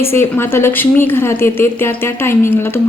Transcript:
माता लक्ष्मी घरात येते त्या त्या टायमिंगला तुम्हाला.